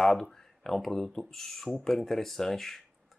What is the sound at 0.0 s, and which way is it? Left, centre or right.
Speech, centre.